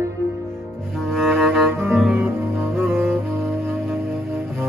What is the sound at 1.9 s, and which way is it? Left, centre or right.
Music, centre.